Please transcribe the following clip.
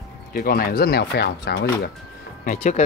Cái con này rất nèo phèo, chả có gì cả. Ngày trước cái.